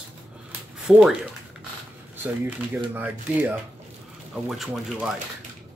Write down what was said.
for you so you can get an idea of which ones you like.